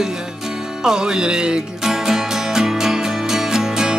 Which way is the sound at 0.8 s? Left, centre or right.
Centre.